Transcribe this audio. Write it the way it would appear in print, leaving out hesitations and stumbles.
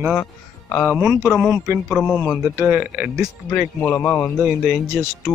முன்புறமும் பின்புறமும் வந்துட்டு disc brake மூலமாக வந்து இந்த NGS 2.